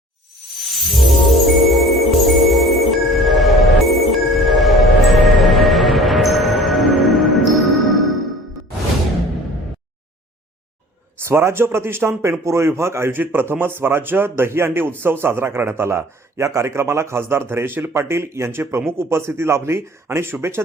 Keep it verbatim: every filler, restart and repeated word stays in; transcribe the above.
स्वराज्य प्रतिष्ठान पेण पूर्व विभाग आयोजित प्रथमच स्वराज्य दहीहंडी उत्सव साजरा करण्यात आला. या कार्यक्रमाला खासदार धैर्यशील पाटील यांची प्रमुख उपस्थिती लाभली आणि शुभेच्छा.